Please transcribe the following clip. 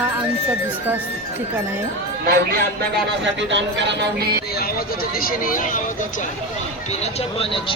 आमचा दुसरा ठिकाण आहे. माऊली, अन्नदानासाठी दान करा माऊली. आवाजाच्या दिशेने या. आवाजाच्या पिण्याच्या पाण्याची.